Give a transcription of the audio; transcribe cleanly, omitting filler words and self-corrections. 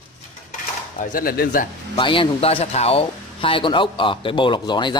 Đấy, rất là đơn giản. Và anh em chúng ta sẽ tháo hai con ốc ở cái bầu lọc gió này ra.